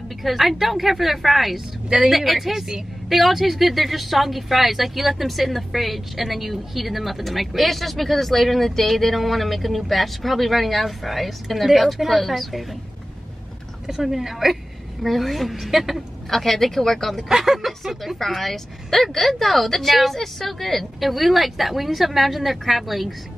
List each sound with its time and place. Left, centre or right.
0.2 s a woman's voice: centre
13.8 s a woman's voice: centre
16.3 s a woman's voice: centre
17.3 s a woman's voice: centre
17.6 s a woman's voice: centre